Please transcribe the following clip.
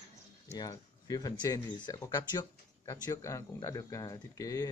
Thì phía phần trên thì sẽ có cáp trước. Cáp trước cũng đã được thiết kế.